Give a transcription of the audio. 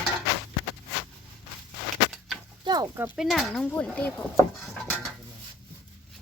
เจ้าก็ไปนั่งน้องพุ่นตีผม